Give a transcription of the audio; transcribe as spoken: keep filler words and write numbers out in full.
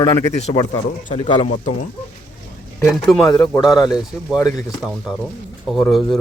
ఉండడానికి అయితే ఇష్టపడతారు చలికాలం మొత్తము. టెంట్లు మాదిరి గుడారాలు వేసి బాడిగలకి ఇస్తూ ఉంటారు. ఒక రోజు.